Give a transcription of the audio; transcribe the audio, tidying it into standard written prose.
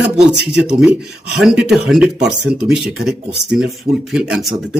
বলছি যে তুমি 100-এ 100% তুমি সেখানে কোশ্চেনের ফুলফিল অ্যান্সার দিতে।